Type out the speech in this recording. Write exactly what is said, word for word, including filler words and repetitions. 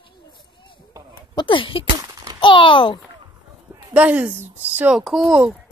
What the heck? Oh! That is so cool.